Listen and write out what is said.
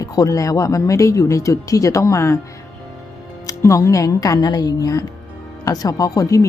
ๆ คนแล้วอะมันไม่ได้อยู่ในจุดที่จะต้องมา งองแงงกันอะไรอย่างเงี้ย เอาเฉพาะคนที่มี